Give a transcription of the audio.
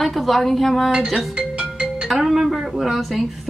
Like a vlogging camera, just I don't remember what I was saying.